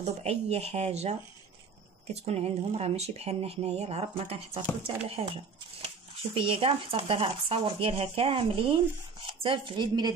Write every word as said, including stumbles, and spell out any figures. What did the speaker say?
باي حاجة كتكون عندهم، راه ماشي بحالنا حنايا العرب ما كنحتفظوا حتى على حاجة. شوفي هي كاع محتفظة لها التصاور ديالها كاملين حتى في عيد ميلاد.